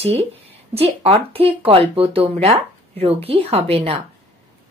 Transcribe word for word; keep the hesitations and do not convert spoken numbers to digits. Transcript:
যে অর্ধেক কল্প তোমরা রোগী হবে না।